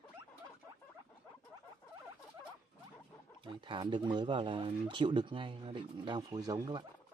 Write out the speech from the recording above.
Đấy, thả đực mới vào là chịu đực ngay, nó định đang phối giống các bạn.